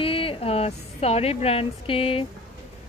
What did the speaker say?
सारे ब्रांड्स के।